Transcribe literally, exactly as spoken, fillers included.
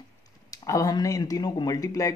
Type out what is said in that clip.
अब हमने इन तीनों को मल्टीप्लाई।